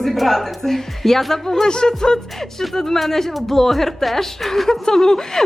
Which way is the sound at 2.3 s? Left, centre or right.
Centre.